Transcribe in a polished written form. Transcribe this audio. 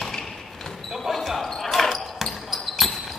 Do końca!